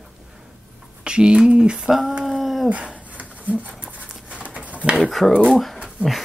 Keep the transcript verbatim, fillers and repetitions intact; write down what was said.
G five. Another crow.